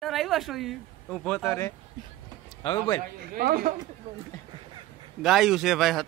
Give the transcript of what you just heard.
આવ્યા છો ઈ. ઊભો તો રે, હવે બોલ. ગાયું છે ભાઈ.